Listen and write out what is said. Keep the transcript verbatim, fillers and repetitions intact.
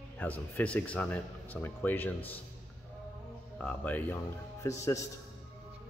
Has some physics on it, some equations uh, by a young physicist.